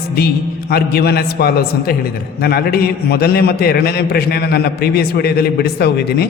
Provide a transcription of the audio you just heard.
D are given as follows ಅಂತ ಹೇಳಿದ್ದಾರೆ. ನಾನು ಆಲ್ರೆಡಿ ಮೊದಲನೇ ಮತ್ತು ಎರಡನೇ ಪ್ರಶ್ನೆಯನ್ನು ನನ್ನ ಪ್ರೀವಿಯಸ್ ವಿಡಿಯೋದಲ್ಲಿ ಬಿಡಿಸ್ತಾ ಹೋಗಿದ್ದೀನಿ.